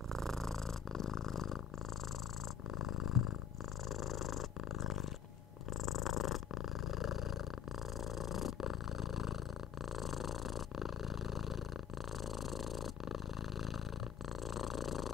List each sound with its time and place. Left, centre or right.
0.9 s purr: left
2.8 s purr: left
8.2 s purr: left
14.5 s purr: left